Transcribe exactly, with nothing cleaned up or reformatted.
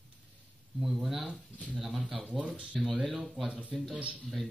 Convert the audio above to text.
Muy buena, de la marca Worx, el modelo cuatrocientos veinte.